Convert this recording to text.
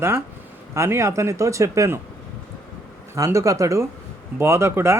అని అతనితో చెప్పెను. అందుకతడు, బోధకుడా,